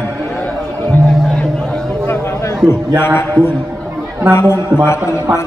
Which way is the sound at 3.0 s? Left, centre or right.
Left.